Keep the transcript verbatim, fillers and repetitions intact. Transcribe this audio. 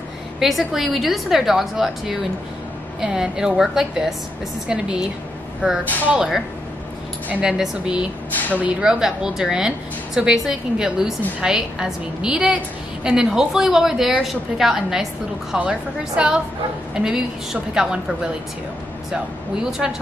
Basically, we do this with our dogs a lot too, and, and it'll work like this. This is gonna be her collar, and then this will be the lead rope that holds her in. So basically it can get loose and tight as we need it. And then hopefully while we're there, she'll pick out a nice little collar for herself, and maybe she'll pick out one for Willie too. So we will try to